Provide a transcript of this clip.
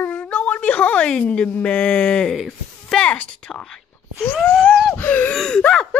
No one behind me. Fast time.